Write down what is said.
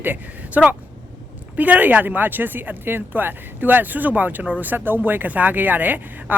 တယ်ဆိုတော့ပြီးခဲ့တဲ့ရာသီမှာ Chelsea အသင်းအတွက်သူကစုစုပေါင်းကျွန်တော်တို့13ပွဲကစားခဲ့ရတယ်။